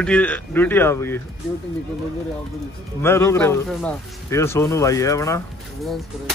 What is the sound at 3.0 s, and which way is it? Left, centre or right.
Speech, centre.